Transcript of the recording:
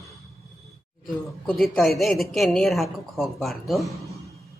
ಇದು ಕುದೀತಾ ಇದೆ. ಇದಕ್ಕೆ ನೀರು ಹಾಕೋಕ್ಕೆ ಹೋಗಬಾರ್ದು.